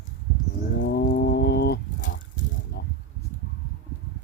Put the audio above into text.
เอาเนาะ